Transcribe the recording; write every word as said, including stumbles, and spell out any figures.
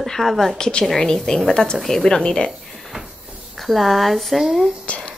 Have a kitchen or anything, but that's okay. We don't need it. Closet.